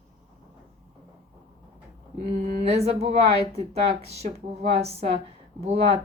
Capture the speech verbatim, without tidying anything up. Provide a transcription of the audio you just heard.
Не забувайте так, щоб у вас була.